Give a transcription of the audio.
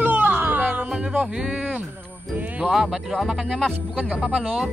Bismillahirrahmanirrahim. Doa, baca doa makannya Mas, bukan nggak apa-apa loh.